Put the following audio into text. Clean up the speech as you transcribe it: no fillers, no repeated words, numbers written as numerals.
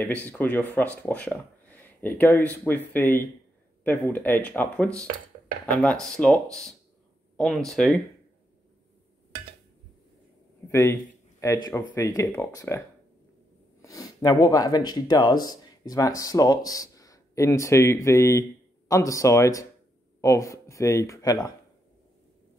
This is called your thrust washer. It goes with the beveled edge upwards, and that slots onto the edge of the gearbox there. Now what that eventually does is that slots into the underside of the propeller.